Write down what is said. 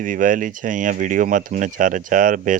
વિવાયેલી છે. અહીંયા વિડીયોમાં તમને ચારે ચાર ભેંસ.